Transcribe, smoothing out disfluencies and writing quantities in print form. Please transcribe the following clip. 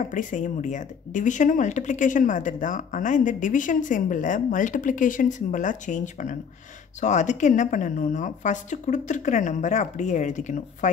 அப்படி செய்ய முடியாது. டிவிஷனும் மல்டிப்ளிகேஷன் மாதிரி தான். ஆனால் இந்த டிவிஷன் சிம்பிளை மல்டிப்ளிகேஷன் சிம்பிளாக சேஞ்ச் பண்ணணும். ஸோ அதுக்கு என்ன பண்ணணும்னா, ஃபஸ்ட்டு கொடுத்துருக்கிற நம்பரை அப்படியே எழுதிக்கணும்.